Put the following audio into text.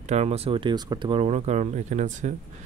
Term আছে ওইটা use করতে পারবো না, কারণ এখানে আছে।